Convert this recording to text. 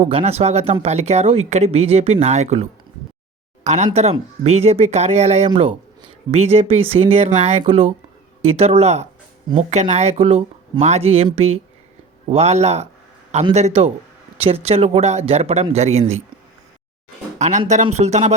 ఘన స్వాగతం పలికారు ఇక్కడి బీజేపీ నాయకులు. అనంతరం బీజేపీ కార్యాలయంలో బీజేపీ సీనియర్ నాయకులు, ఇతరుల ముఖ్య నాయకులు, మాజీ ఎంపీ వాళ్ళ అందరితో చర్చలు కూడా జరపడం జరిగింది. అనంతరం సుల్తానాబాద్.